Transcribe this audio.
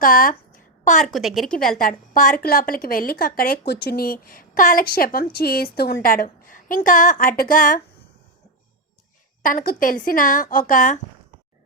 Park దగ్గరికి వెళ్తాడు. Park లోపలికి వెళ్ళి అక్కడే కూర్చుని కాలక్షేపం చేస్తూ ఉంటాడు. ఇంకా అటుగా తనకు తెలిసిన ఒక